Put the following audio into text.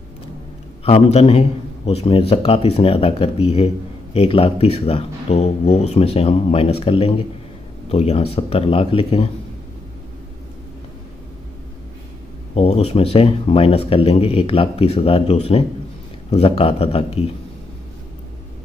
आमदन है उसमें ज़कात इसने अदा कर दी है 1,30,000, तो वो उसमें से हम माइनस कर लेंगे। तो यहाँ 70 लाख लिखेंगे और उसमें से माइनस कर लेंगे 1,30,000 जो उसने ज़कात अदा की।